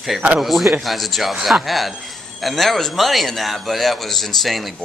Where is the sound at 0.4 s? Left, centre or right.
Centre.